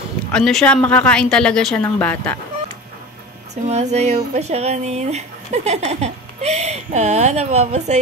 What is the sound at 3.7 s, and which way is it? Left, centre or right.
Speech, right.